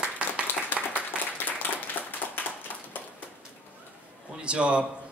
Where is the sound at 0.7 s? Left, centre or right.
Left.